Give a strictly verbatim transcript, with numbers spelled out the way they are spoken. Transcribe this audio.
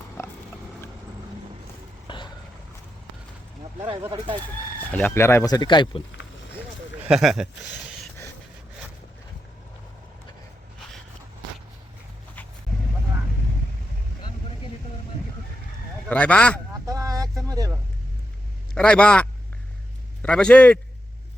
आणि आपल्या रायबासाठी काय? आणि आपल्या रायबासाठी काय पण. रायबा. आता ॲक्शन मध्ये आहे बघा. रायबा, रायबा शेठ.